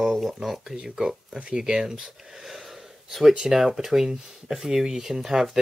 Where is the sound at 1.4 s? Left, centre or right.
Right; by 3.3 s centre.